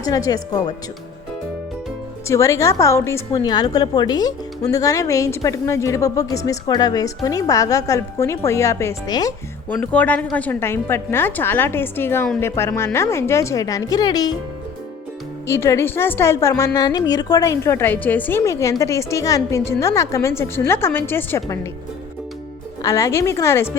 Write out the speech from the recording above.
చేసుకోవచ్చు. చివరిగా పావు టీ స్పూన్ యాలకుల పొడి, ముందుగానే వేయించి పెట్టుకున్న జీడిపప్పు, కిస్మిస్ కూడా వేసుకుని బాగా కలుపుకుని పొయ్యి ఆపేస్తే వండుకోవడానికి కొంచెం టైం పట్టినా చాలా టేస్టీగా ఉండే పరమాన్నం ఎంజాయ్ చేయడానికి రెడీ. ఈ ట్రెడిషనల్ స్టైల్ పరమాన్నాన్ని మీరు కూడా ఇంట్లో ట్రై చేసి మీకు ఎంత టేస్టీగా అనిపించిందో నాకు కమెంట్ సెక్షన్లో కమెంట్ చేసి చెప్పండి. అలాగే మీకు నా రెసిపీ